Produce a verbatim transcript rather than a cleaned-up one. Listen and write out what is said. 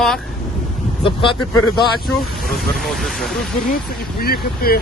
Запхати передачу, Розвернутися. Розвернутися і поїхати.